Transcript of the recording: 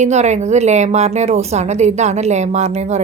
എന്ന് പറയുന്നത് ലേമാർനെ റോസാണ്. ഇതാണ് ലേമാർനെ എന്ന് പറയുന്നത്.